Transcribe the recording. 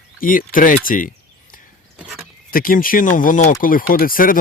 І третій. Таким чином, воно, коли входить всередину,